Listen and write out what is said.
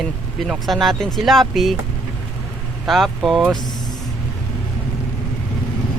Binuksan natin si Lapi. Tapos,